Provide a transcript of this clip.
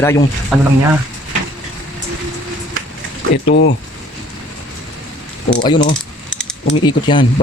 Yung ano lang niya. Ito. Oh, ayun oh. Umiikot yan.